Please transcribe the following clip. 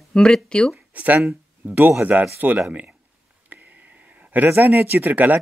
मृत्यु सन 2016 में। रजा ने चित्रकला।